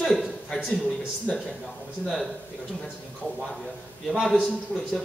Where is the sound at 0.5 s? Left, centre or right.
Centre.